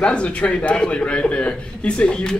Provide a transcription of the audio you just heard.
That is a trained athlete right there. He said,